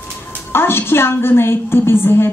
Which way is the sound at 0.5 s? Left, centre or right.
Left.